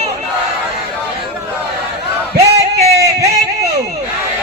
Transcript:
ಬೇಕೇ ಬೇಕು.